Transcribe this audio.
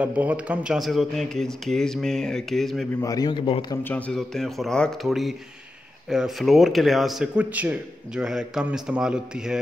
बहुत कम चांसेस होते हैं केज में बीमारियों के बहुत कम चांसेस होते हैं। खुराक थोड़ी फ्लोर के लिहाज से कुछ जो है कम इस्तेमाल होती है।